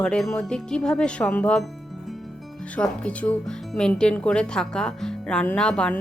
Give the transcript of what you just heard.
ঘরের মধ্যে কিভাবে সম্ভব সব কিছু মেনটেন করে থাকা, রান্না বান্না।